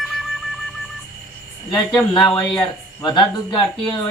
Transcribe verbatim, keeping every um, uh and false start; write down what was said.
એટલે કેમ ના હોય યાર, વધારે દૂધ ગાળતી હોય.